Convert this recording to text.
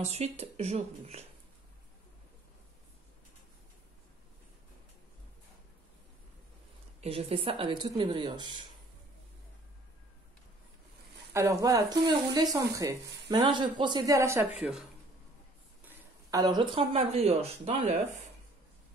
Ensuite, je roule. Et je fais ça avec toutes mes brioches. Alors voilà, tous mes roulés sont prêts. Maintenant, je vais procéder à la chapelure. Alors, je trempe ma brioche dans l'œuf.